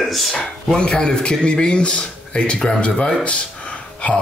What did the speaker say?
One can of kidney beans, 80 grams of oats, half